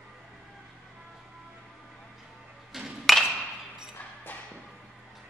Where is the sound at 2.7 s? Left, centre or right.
Centre.